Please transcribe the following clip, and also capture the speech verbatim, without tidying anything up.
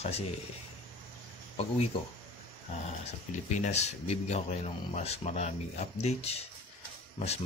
Kasi pag uwi ko uh, sa Pilipinas, bibigyan ko kayo ng mas maraming updates, mas